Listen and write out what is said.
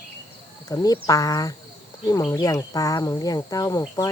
แล้วก็มีปลา มีหม่องเลี้ยงปลา หม่องเลี้ยงเต่า หม่องปล่อย